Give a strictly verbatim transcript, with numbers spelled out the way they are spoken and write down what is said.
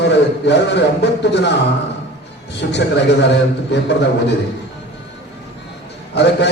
ಎರಡ್ನೂರ ಎಂಬತ್ತು ಜನ ಶಿಕ್ಷಕರಾಗಿದ್ದಾರೆ ಅಂತ ಪೇಪರ್ದಾಗ ಓದಿದೆ. ಅದಕ್ಕೆ.